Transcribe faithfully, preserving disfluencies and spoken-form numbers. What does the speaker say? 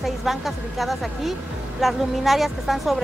Seis bancas ubicadas aquí, las luminarias que están sobre